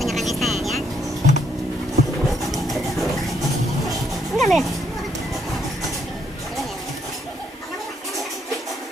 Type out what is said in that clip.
Menyerang es teh ya. Enggak, Mbak.